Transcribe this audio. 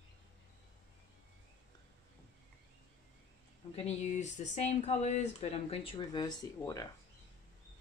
I'm going to use the same colors, but I'm going to reverse the order.